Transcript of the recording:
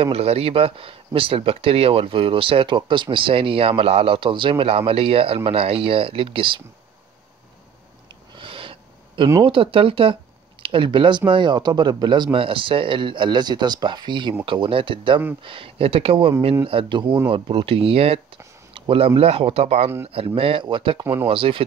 الغريبة مثل البكتيريا والفيروسات، والقسم الثاني يعمل على تنظيم العملية المناعية للجسم. النقطة الثالثة البلازما. يعتبر البلازما السائل الذي تسبح فيه مكونات الدم، يتكون من الدهون والبروتينيات والأملاح وطبعا الماء، وتكمن وظيفة.